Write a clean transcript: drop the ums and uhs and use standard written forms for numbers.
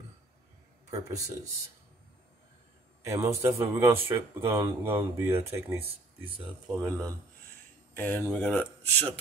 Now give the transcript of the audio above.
Purposes. And most definitely, we're gonna strip. We're gonna be taking these plumbing on, and we're gonna shut.